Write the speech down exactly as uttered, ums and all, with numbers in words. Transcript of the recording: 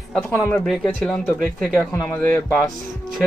এতক্ষণ আমরা ব্রেকে ছিলাম, তো ব্রেক থেকে এখন আমাদের বাস ছেড়ে।